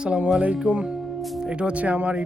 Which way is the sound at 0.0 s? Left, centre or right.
Right.